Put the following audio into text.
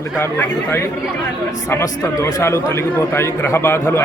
ఫలితాలు అందుతాయి, సమస్త దోషాలు తొలగిపోతాయి, గ్రహ బాధలు.